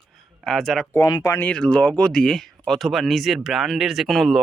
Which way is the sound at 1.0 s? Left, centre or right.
Left.